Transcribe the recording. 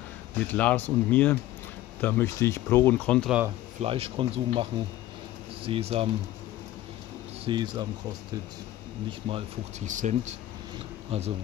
Mit Lars und mir. Da möchte ich Pro und Contra Fleischkonsum machen. Sesam kostet nicht mal 50 Cent. Also.